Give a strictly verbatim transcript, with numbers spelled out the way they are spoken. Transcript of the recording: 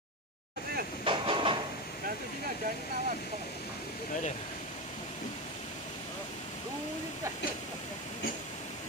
Aduh.